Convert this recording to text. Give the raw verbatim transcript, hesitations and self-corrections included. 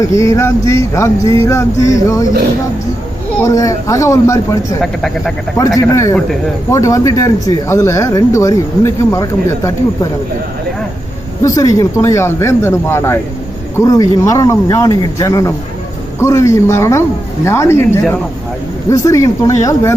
யோகி ராம்ஜி ராம்ஜி ராம்ஜி யோகி ராம்ஜி ஒரு அகவல் மாதிரி படிச்சேன். டக்கு டக்கு டக்கு டக்கு படிச்சுட்டு போட்டு. போட்டு வந்துட்டே இருந்துச்சு. அதுல ரெண்டு வரி இன்னைக்கும் மறக்க முடியாது, தட்டி விட்டாரு எனக்கு. விசிறியின் துணையால் வேந்தனும் ஆனாய், குருவியின் மரணம் ஞானியின் ஜனனம், குருவியின் மரணம் ஞானியின் ஜனனம், விசிறியின் துணையால் வேந்தன்.